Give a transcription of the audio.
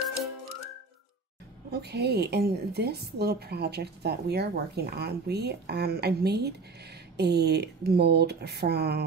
Okay, in this little project that we are working on, I made a mold from